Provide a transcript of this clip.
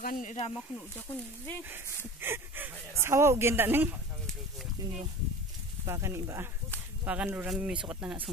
Bagan ramakon ujakon ine. Sawa ugen da·ning. Bagan iba. Bagan rorame mesokatna na·song.